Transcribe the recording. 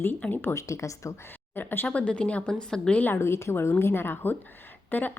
आणि पौष्टिक असतो. तर अशा पद्धतीने आपण सगळे लाडू इथे वळून घेणार आहोत. तर.